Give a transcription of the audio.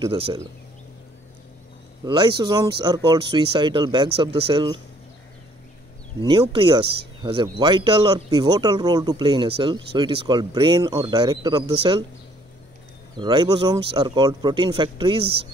To the cell. Lysosomes are called suicidal bags of the cell. Nucleus has a vital or pivotal role to play in a cell, so it is called brain or director of the cell. Ribosomes are called protein factories.